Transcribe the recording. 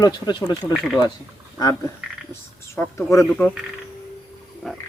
ছোট ছোট ছোট ছোট আছে, আর শক্ত করে দুটো।